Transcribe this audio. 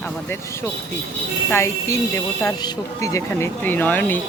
আমাদের শক্তি। তাই তিন দেবতার শক্তি যেখানে ত্রিনয়নী।